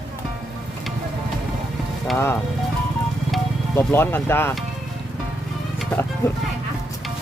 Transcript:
จ้า หลบร้อนกันจ้า